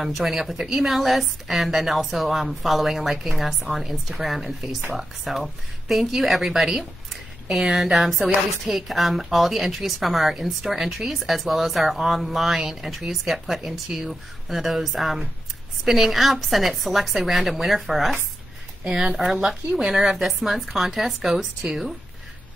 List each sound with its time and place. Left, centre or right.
0.0 s a woman's voice: centre
18.9 s speech: centre
20.0 s a woman's voice: centre